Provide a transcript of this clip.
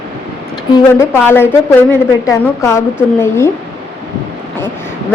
ఇదిగోండి పాలు అయితే పొయ్యి మీద పెట్టాను, కాగుతున్నాయి.